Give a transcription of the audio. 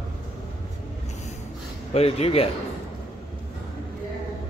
What did you get?